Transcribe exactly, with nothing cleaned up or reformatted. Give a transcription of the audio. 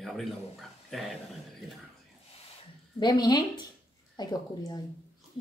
Abrir la boca. Ve, mi gente. Ay, qué oscuridad hay.